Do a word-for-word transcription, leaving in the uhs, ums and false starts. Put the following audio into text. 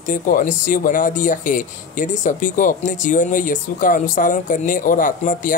को अनिश्चित बना दिया है। यदि सभी को अपने जीवन में यीशु का अनुसरण करने और आत्मत्याग।